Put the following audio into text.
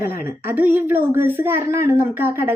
അത് ഈ വ്ളോഗേഴ്സ് കാരണമാണ് നമുക്ക് ആ കട.